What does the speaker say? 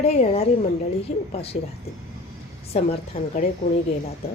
येणारी मंडळीही उपाशी राहतील. समर्थांकडे कुणी गेला तर.